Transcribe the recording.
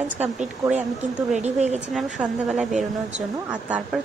Lunch complete করে আমি কিন্তু রেডি হয়ে গেছিলাম সন্ধ্যাবেলায় বেরোনোর জন্য। আর তারপর